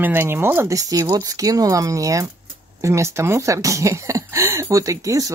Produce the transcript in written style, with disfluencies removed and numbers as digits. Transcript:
Воспоминаний молодости. И вот скинула мне вместо мусорки вот такие.